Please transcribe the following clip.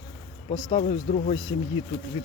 Поставив з другої сім'ї тут від.